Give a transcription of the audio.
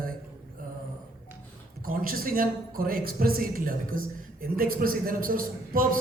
Consciously ഞാൻ കുറേ express ചെയ്തിട്ടില്ല, because എന്ത് എക്സ്പ്രസ് ചെയ്താലും സർ സൂപ്പർ.